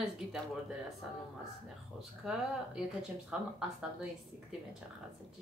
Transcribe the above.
Ես գիտեմ, որ դերասանու մասին է խոսքը, եթե չեմ սխալվում, Основной инстинкт-ի մեջ է խաղացել,